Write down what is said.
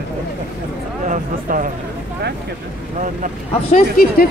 Ja już dostałem. A wszystkich tych,